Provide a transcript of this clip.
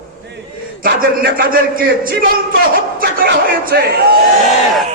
তাদের নেতাদেরকে জীবন্ত হত্যা করা হয়েছে।